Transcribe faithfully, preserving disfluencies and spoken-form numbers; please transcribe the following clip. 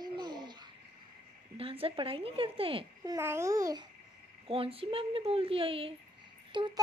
नहीं। डांसर पढ़ाई नहीं करते हैं? नहीं। कौन सी मैम ने बोल दिया ये? तू।